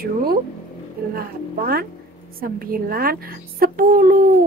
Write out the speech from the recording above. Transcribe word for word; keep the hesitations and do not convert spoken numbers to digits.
Tujuh, delapan, sembilan, sepuluh.